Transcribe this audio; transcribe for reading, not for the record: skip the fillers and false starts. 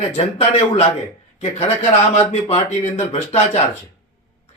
જનતાને એવું લાગે કે ખરેખર આમ આદમી પાર્ટીની અંદર ભ્રષ્ટાચાર છે.